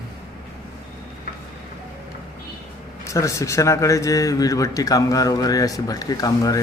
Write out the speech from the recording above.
Sir, शिक्षणाकडे जे वीटभट्टी कामगार वगैरे असे भटके कामगार.